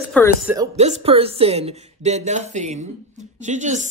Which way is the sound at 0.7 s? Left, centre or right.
Right.